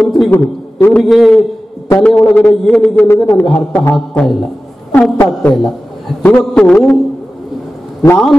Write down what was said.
ಮಂತ್ರಿಗಳು ಇವರಿಗೆ ತಲೆ ಒಳಗಡೆ ಏನಿದೆ ಅನ್ನೋದೇ ನನಗೆ ಅರ್ಥ ಆಗ್ತಾ ಇಲ್ಲ. ಇವತ್ತು ನಾನು.